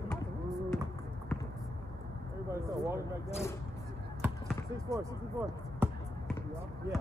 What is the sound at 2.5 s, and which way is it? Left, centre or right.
Vehicle, centre.